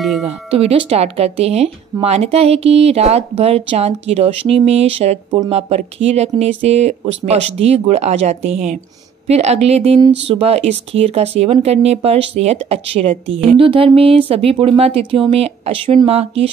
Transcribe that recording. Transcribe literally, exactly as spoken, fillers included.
भूलिएगा। तो video start करते हैं। मान्यता है कि रात भर चांद की रोशनी में शरद पूर्णिमा पर खीर रखने से उसमें औषधीय गुण आ जाते हैं। फिर अगले दिन सुबह इस खीर का सेवन करने पर सेहत अच्छी रहती है। हिंदू धर्म में सभी पूर्णिमा तिथियों में अश्विन माह की।